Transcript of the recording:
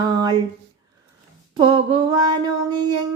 പോകുവാനോങ്ങിയെങ്കിലും.